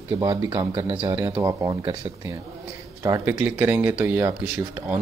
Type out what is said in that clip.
के बाद भी काम करना चाह रहे हैं तो आप ऑन कर सकते हैं। स्टार्ट पे क्लिक करेंगे तो ये आपकी शिफ्ट ऑन।